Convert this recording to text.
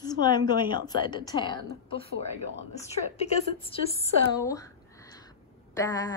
This is why I'm going outside to tan before I go on this trip, because it's just so bad.